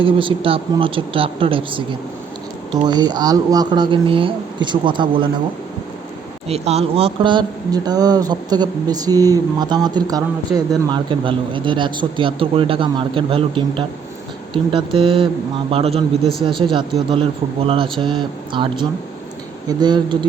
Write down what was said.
থেকে বেশি টাফ মনে হচ্ছে ট্রাক্টর এফসিকে। তো এই আল ওয়াকরাকে নিয়ে কিছু কথা বলে নেব। এই আল ওয়াকরার যেটা সবথেকে বেশি মাতামাতির কারণ হচ্ছে এদের মার্কেট ভ্যালু। এদের 173 কোটি টাকা মার্কেট ভ্যালু টিমটাতে 12 জন বিদেশি আছে, জাতীয় দলের ফুটবলার আছে 8 জন। এদের যদি।